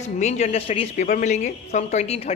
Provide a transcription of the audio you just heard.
Main general studies paper मिलेंगे from 20।